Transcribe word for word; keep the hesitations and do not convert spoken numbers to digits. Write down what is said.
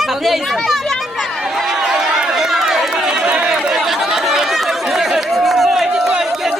সাথে আইছি।